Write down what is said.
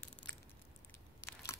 (no speech)